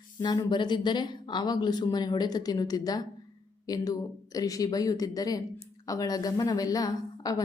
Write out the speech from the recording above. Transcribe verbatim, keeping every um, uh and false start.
ನಾನು ಬರದಿದ್ದರೆ ಆವಾಗಲೂ ಸುಮ್ಮನೆ ಹೊಡೆತ ತಿನ್ನುತ್ತಿದ್ದ ಎಂದು ರಿಷಿ ಬೈಯುತ್ತಿದ್ದರೆ ಅವಳ ಗಮನವೆಲ್ಲ ಅವನ.